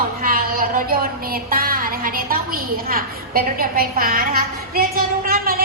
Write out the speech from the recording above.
ของทางรถยนต์เนต้านะคะเนต้าวีค่ะ เป็นรถยนต์ไฟฟ้านะคะ เรียนเชิญทุกท่านมา